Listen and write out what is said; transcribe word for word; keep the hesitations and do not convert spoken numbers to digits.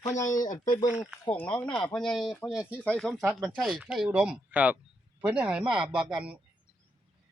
พ่อใหญ่อันไปเบิ่งโค้งน้องหน้าพ่อใหญ่พ่อใหญ่ศรีใสสมศักดิ์บัญชัยชัยอุดม ครับ เพิ่นได้ให้มาบักอัน